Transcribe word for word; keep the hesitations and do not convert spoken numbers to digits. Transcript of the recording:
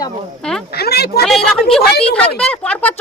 হ্যাঁ, তাহলে এরকম কি হতেই থাকবে পরপর?